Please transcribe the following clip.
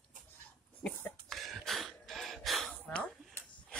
Well.